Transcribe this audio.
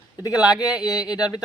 এদিকে লাগে এটার ভিতরে।